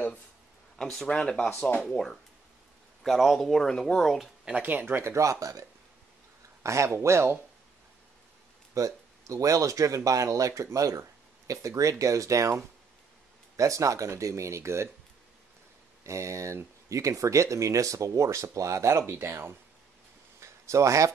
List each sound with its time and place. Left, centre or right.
0.7 s speech: centre
1.0 s speech: centre
1.7 s speech: left
3.0 s speech: centre
4.6 s speech: right
5.0 s speech: right
6.6 s speech: right
9.3 s speech: right
13.6 s speech: right
16.0 s speech: right
20.3 s a sound: right